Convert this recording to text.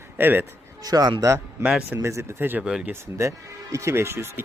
Evet, şu anda Mersin Mezitli Tece bölgesinde 2500.